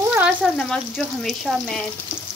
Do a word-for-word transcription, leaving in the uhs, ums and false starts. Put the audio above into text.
थोड़ा सा नमक जो हमेशा मैं।